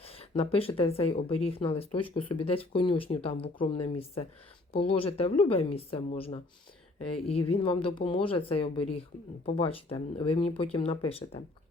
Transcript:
Напишете цей оберіг на листочку собі десь в конюшню, там в укромне місце. Положите, в любе місце можна. І він вам допоможе, цей оберіг. Побачите, ви мені потім напишете.